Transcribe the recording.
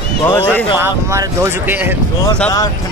बहुत ही पाप हमारे धो चुके हैं सब।